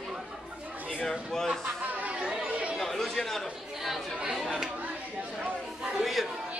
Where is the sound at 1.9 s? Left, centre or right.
Right.